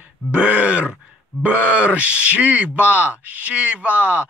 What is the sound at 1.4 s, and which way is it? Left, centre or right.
A man's voice, right.